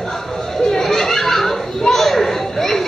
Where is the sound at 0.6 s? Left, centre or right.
Centre.